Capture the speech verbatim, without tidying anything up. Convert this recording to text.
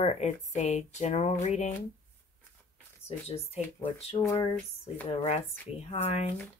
It's a general reading, so just take what's yours, leave the rest behind.